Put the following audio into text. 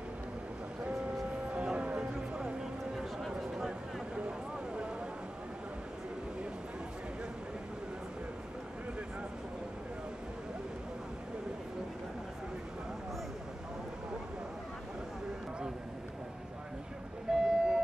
Segeln, hätte ich bald gesagt, ne?